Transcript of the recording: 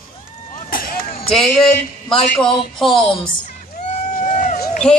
David Michael Holmes.